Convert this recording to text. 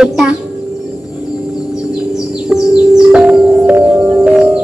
बेटा।